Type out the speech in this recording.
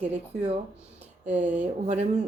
Gerekiyor. Umarım.